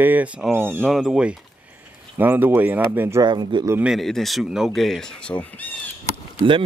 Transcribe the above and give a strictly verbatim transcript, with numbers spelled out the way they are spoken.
Gas um none of the way. None of the way. And I've been driving a good little minute. It didn't shoot no gas. So let me.